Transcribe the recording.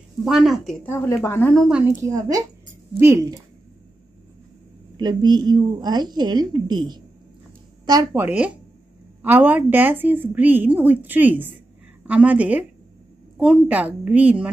বানাতে। তাহলে বানানো মানে কি হবে? Build, BUILD। তারপরে our dash is green with trees. আমাদের কোনটা গ্রিন? মানে